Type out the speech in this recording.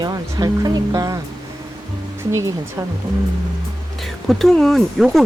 잘 크니까 분위기 괜찮은 거. 보통은 요거.